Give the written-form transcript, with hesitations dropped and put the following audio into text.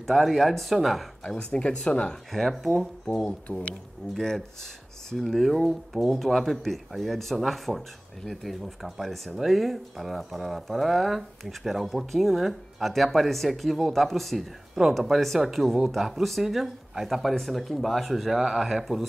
E adicionar. Aí você tem que adicionar repo.getsileu.app. Aí adicionar fonte. As letrinhas vão ficar aparecendo aí. Parará, parará, parará. Tem que esperar um pouquinho, né? Até aparecer aqui e voltar para o Cydia. Pronto, apareceu aqui o voltar para o Cydia. Aí tá aparecendo aqui embaixo já a repo do